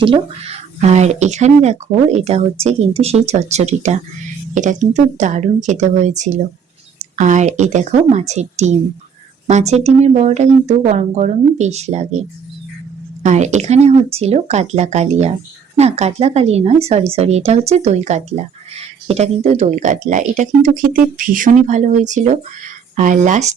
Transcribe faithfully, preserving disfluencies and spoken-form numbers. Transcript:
আর এখানে দেখো, এটা হচ্ছে কিন্তু সেই চচ্চড়িটা, এটা কিন্তু দারুণ খেতে হয়েছিল। আর এ দেখো মাছের ডিম, মাছের ডিমের বড়াটা কিন্তু গরম গরমই বেশ লাগে। আর এখানে হচ্ছিল কাতলা কালিয়া, না কাতলা কালিয়া নয়, সরি সরি, এটা হচ্ছে দই কাতলা। এটা কিন্তু দই কাতলা, এটা কিন্তু খেতে ভীষণই ভালো হয়েছিল। আর লাস্ট।